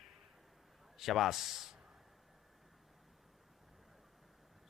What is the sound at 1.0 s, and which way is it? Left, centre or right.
Speech, centre.